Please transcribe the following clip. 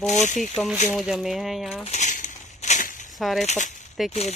बहुत ही कम गेहूं जमे हैं यहाँ, सारे पत्ते की वजह।